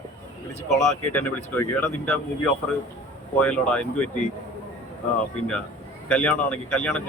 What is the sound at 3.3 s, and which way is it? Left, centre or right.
Speech, centre.